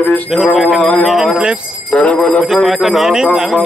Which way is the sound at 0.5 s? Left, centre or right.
Centre.